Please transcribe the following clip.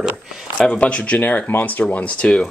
I have a bunch of generic monster ones too.